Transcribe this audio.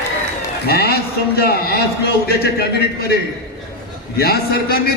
आज समजा आज किंवा उद्याच्या कॅबिनेटमध्ये या सरकारने.